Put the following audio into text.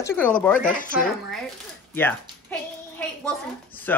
That's a granola bar, that's true. Them, right? Yeah. Hey, Wilson. So.